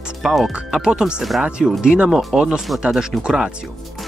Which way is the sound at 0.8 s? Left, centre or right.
Right.